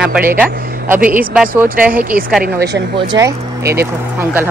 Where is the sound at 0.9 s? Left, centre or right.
Right.